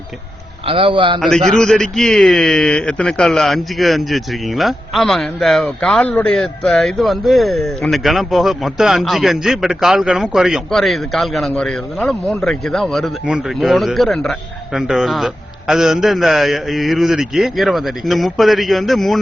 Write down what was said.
அதாவது அந்த 20 அடிக்கு எத்தனை கால்? 5க்கு 5 வச்சிருக்கீங்களா? ஆமாங்க. இந்த காலுடைய இது வந்து அந்த கணம் போக மொத்தம் 5க்கு 5, பட் கால் கணமும் குறையும். குறையுது, கால் கணம் குறையிறதுனால 3.5க்கு தான் வருது. 3.5க்கு. 3க்கு 2.5. 2.5 வருது. அது வந்து இந்த 20 அடிக்கு. 20 அடி. இந்த 30 அடிக்கு வந்து 3.